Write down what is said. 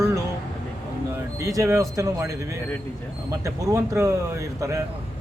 DJ ವ್ಯವಸ್ಥೆನೂ ಮಾಡಿದ್ವಿ. ಮತ್ತು ಪುರ್ವಂತರು ಇರ್ತಾರೆ.